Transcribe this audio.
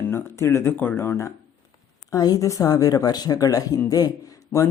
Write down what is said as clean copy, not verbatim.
ತಿಳಿದುಕೊಳ್ಳೋಣ. 5000 ವರ್ಷಗಳ ಹಿಂದೆ.